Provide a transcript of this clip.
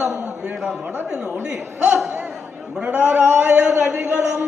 ಬೇಡದೊಡನೆ ನೋಡಿ ಮೃಡರಾಯರಡಿಗಳಂ.